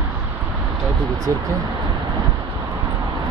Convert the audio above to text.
Ето го цирка.